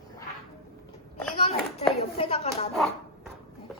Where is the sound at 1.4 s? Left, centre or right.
Left.